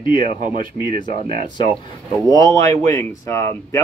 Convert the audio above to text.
Idea of how much meat is on that. So the walleye wings,